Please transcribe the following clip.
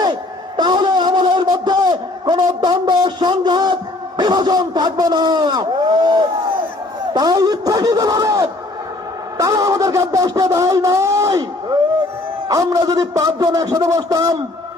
তাহলে আমাদের মধ্যে কোন দ্বন্দ্ব, সংঘাত, বিভাজন থাকবে না। তাই ইচ্ছাকৃতভাবে তারা আমাদেরকে বসতে দেয় নাই। আমরা যদি পাঁচজন একসাথে বসতাম।